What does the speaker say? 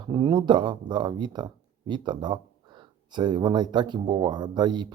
Ну да, Віта, да. Це вона і так імбова, дай їй.